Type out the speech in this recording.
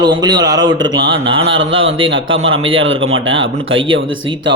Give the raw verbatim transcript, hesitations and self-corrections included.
உங்களையும் ஒரு அற விட்டுருக்கலாம், நானா இருந்தா வந்து எங்க அக்கா மாதிரி அமைதியா இருந்திருக்க மாட்டேன் அப்படின்னு கையை வந்து சீதா.